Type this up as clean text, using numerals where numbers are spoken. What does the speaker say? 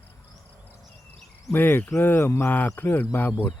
เมฆเริ่มมาเคลื่อนมาบด